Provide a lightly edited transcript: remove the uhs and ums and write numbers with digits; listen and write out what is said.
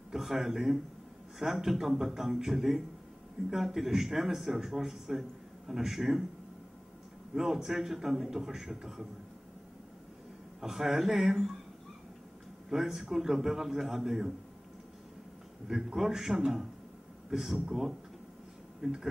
את החיילים, שמתי אותם בטנק שלי, הגעתי ל-12 או 13 אנשים, והוצאתי אותם מתוך השטח הזה. החיילים לא הפסיקו לדבר על זה עד היום. וכל שנה בסוכות מתקשרים.